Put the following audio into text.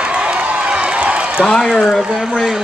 Dyer of Emory and